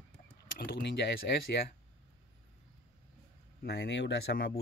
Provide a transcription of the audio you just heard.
Untuk Ninja SS ya. Nah, ini udah sama.